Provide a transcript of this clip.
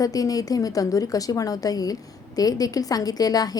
पद्धतीने इथे मी तंदुरी कशी बनवता येईल ते देखील सांगितलेलं आहे.